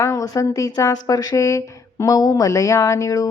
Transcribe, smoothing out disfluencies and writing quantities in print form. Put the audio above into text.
वसंतीचा स्पर्शे मऊ मलया निळू.